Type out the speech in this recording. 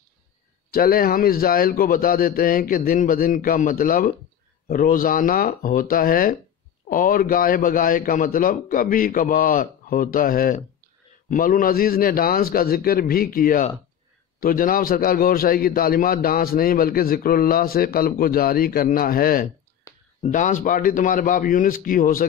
चले हम इस जाहिल को बता देते हैं कि दिन ब दिन का मतलब रोज़ाना होता है और गाहे बगाहे का मतलब कभी कभार होता है। मलून अजीज़ ने डांस का जिक्र भी किया, तो जनाब सरकार गौहर शाही की तालीमात डांस नहीं बल्कि ज़िक्रुल्लाह से क़ल्ब को जारी करना है। डांस पार्टी तुम्हारे बाप यूनिस की हो सकती।